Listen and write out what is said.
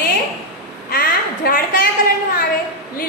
આ ઝાડ કયા કલરનું આવે?